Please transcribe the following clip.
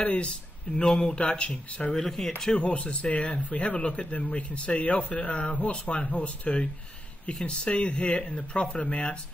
That is normal Dutching. So we're looking at two horses there, and if we have a look at them, we can see Alpha, horse 1 and horse 2. You can see here in the profit amounts.